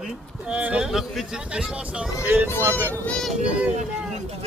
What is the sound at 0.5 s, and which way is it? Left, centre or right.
Speech, centre.